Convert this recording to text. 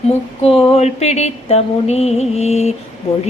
முக்கோல் பிடித்த முனி. மொழி.